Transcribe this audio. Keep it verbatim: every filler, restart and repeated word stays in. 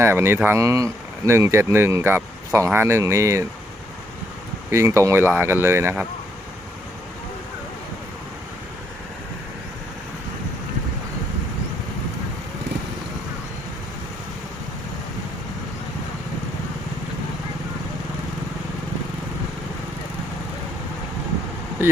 วันนี้ทั้ง หนึ่งเจ็ดหนึ่ง กับ สองห้าหนึ่ง นี่ วิ่งตรงเวลากันเลยนะครับ